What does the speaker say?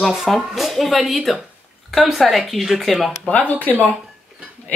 Enfants. Bon, on valide comme ça la quiche de Clément. Bravo Clément.